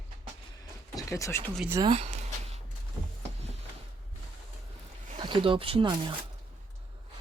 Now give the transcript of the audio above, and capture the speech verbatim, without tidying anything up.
Czekaj, coś tu widzę. Takie do obcinania.